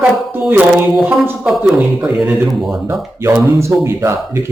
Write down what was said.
값도 0이고 함수값도 0이니까 얘네들은 뭐 한다? 연속이다. 이렇게.